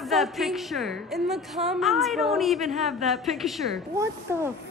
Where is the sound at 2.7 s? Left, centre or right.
Centre.